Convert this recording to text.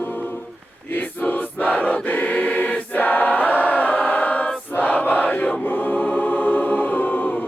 Ісус народився, слава йому.